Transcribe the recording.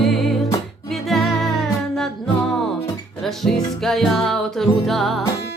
Піде на дно рашистська отрута.